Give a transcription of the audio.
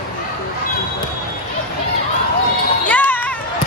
Yeah!